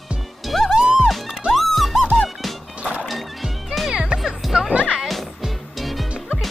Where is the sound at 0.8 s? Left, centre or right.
Centre.